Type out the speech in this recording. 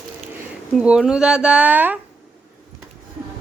বনু দাদা।